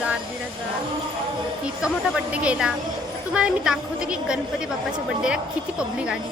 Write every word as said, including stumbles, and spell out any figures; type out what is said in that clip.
हजार, दीड हजार, इतका मोठा बड्डे केला. तर तुम्हाला मी दाखवते की गणपती बाप्पाच्या बड्डेला किती पब्लिक आली.